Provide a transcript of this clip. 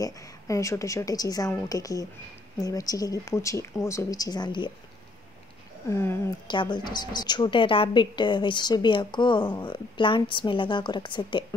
मैंने छोटे छोटे चीज़ां वो के की मेरी बच्ची के की पूछी, वो सभी चीज़ां लिए। क्या बोलते हैं, छोटे रैबिट वैसे भी आपको प्लांट्स में लगा को रख सकते।